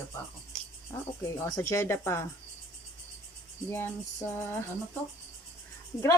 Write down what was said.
Pa ako. Ah, okay. Oh, sa Jeddah pa. Yan sa Ano to? Grabe.